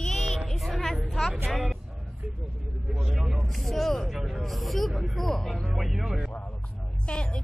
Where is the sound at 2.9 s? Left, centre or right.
Centre.